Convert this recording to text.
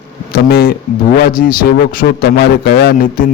તમે ભુવાજી સેવક છો, તમારે કયા નીતિ